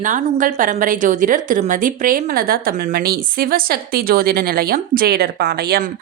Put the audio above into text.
நான் உங்கள் பரம்பரை ஜோதிடர் திருமதி பிரேமலதா தமிழ்மணி, சிவசக்தி ஜோதிட நிலையம், ஜேடர்பாளையம்.